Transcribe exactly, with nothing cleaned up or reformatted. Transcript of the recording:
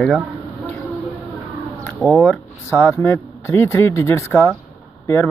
और साथ में three three digits का पेयर।